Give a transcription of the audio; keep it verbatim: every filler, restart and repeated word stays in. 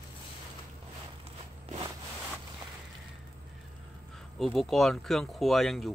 อุปกรณ์เครื่องครัวยังอยู่